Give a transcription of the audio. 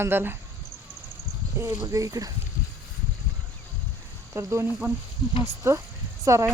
बांधाला. ए बघा इकडं, तर दोन्ही पण मस्त सराय.